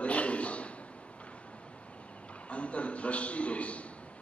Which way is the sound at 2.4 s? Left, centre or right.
Left.